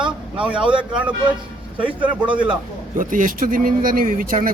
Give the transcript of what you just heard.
ನಾವು ಯಾವುದೇ ಕಾರಣಕ್ಕೂ ಸಹಿಸ್ತೇನೆ ಬಿಡೋದಿಲ್ಲ. ಇವತ್ತು ಎಷ್ಟು ದಿನದಿಂದ ನೀವು ಈ ವಿಚಾರಣೆ?